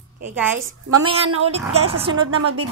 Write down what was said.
Okay guys, mamaya na ulit guys, sa sunod na.